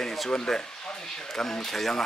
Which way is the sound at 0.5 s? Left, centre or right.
Centre.